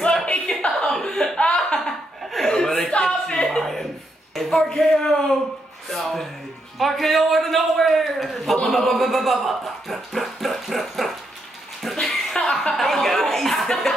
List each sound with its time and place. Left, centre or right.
0.1 s a sound: centre
0.6 s chuckle: centre
1.0 s a sound: centre
1.5 s chuckle: centre
3.0 s music: centre
4.4 s a man's voice: centre
11.8 s chuckle: centre